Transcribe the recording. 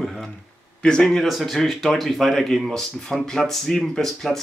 Gehören. Wir sehen hier, dass wir natürlich deutlich weitergehen mussten. Von Platz 7 bis Platz